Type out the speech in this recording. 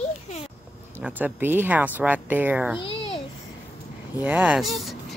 That's a bee house right there. Yes. Yes.